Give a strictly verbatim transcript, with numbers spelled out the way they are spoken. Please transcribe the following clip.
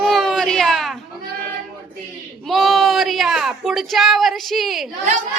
मोरया, मोरया, पुढच्या वर्षी.